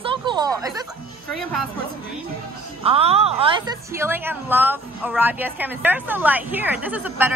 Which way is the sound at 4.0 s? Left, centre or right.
Centre.